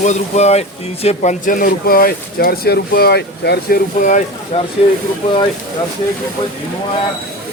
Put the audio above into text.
रुपये, 395 रुपये, 400 रुपये, 400 रुपये, 401 रुपये, 401 रुपये. धन्यवाद.